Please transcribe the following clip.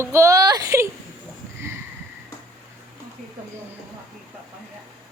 Goy! Makita mo, makita pa niya.